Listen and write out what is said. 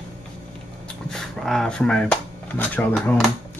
From my childhood home.